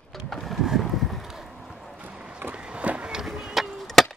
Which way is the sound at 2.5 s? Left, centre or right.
Centre.